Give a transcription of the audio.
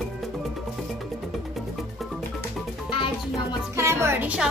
I do not want to Can I borrow the